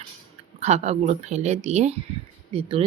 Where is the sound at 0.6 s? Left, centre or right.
Right.